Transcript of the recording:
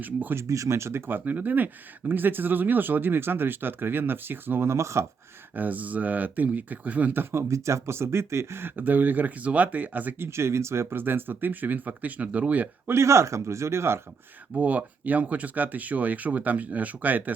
Хоч більш-менш адекватної людини, ну, мені здається, зрозуміло, що Володимир Олександрович то откровенно всіх знову намахав з тим, як він там обіцяв посадити, деолігархізувати, а закінчує він своє президентство тим, що він фактично дарує олігархам, друзі, олігархам. Бо я вам хочу сказати, що якщо ви там шукаєте.